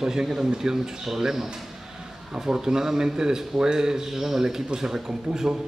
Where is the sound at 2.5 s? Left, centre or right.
Right.